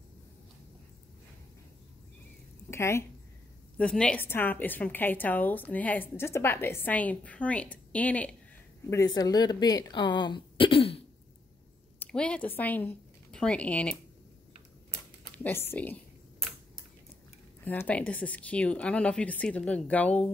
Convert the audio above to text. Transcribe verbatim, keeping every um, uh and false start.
Okay. This next top is from Kato's, and it has just about that same print in it, but it's a little bit, um, well, it has the same print in it. Let's see. And I think this is cute. I don't know if you can see the little gold.